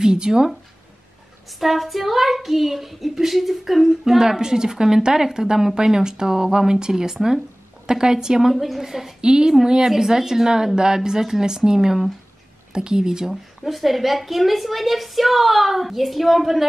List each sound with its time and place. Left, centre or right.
0.0 s speech: centre
1.6 s a woman's voice: centre
4.2 s speech: centre
9.2 s a woman's voice: right
13.3 s a woman's voice: centre